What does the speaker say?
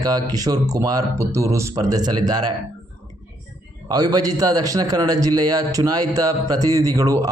ಕಿಶೋರ್ ಕುಮಾರ್ ಪುತ್ತೂರು ಸ್ಪರ್ಧಿಸಲಿದ್ದಾರೆ. ಅವಿಭಜಿತ ದಕ್ಷಿಣ ಕನ್ನಡ ಜಿಲ್ಲೆಯ ಚುನಾಯಿತ ಪ್ರತಿನಿಧಿಗಳು.